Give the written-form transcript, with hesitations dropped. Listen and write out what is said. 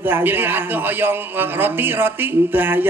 Bilih atuh hoyong roti roti. Teu hayang.